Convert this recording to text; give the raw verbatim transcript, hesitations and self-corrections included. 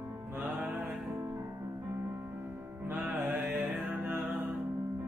My, my Anna.